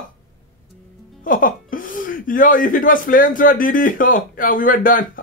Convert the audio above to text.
Yo, if it was Flamethrower DD, oh, yeah, we were done.